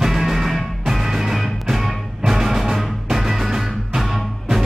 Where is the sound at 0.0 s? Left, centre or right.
Centre.